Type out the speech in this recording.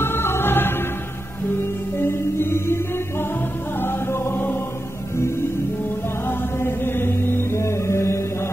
Y sentirme pájaro y volar en libertad.